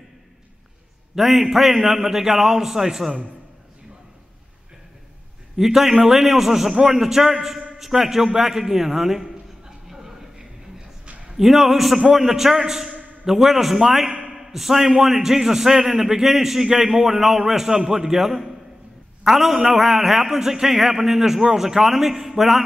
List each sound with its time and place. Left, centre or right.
1.1 s a man's voice: centre
5.6 s a man's voice: centre
11.3 s a man's voice: centre
20.3 s a man's voice: centre